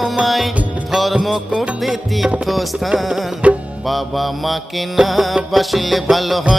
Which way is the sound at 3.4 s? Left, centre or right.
Right.